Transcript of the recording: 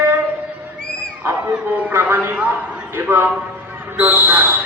অপূর্ব প্রামাণিক এবং সুজন দাস।